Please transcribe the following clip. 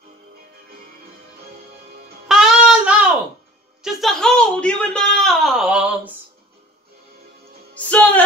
I long just to hold you in my arms, so that